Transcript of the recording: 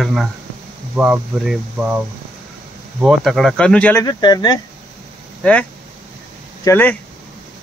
झरना, बाप रे बाप, बहुत तकड़ा। कन्नू चले फिर तैरने है, चले।